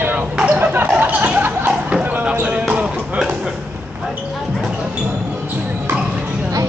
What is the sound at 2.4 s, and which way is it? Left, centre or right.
Music, centre.